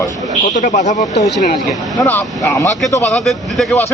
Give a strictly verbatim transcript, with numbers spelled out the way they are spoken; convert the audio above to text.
কতটা বাধাপ্রাপ্ত হয়েছিলেন আজকে? না না, আমাকে তো বাধা দিতে কেউ আসে।